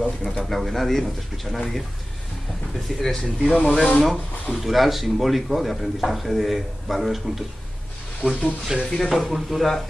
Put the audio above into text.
Que no te aplaude nadie, no te escucha nadie. Es decir, en el sentido moderno, cultural, simbólico, de aprendizaje de valores culturales. Se define por cultura.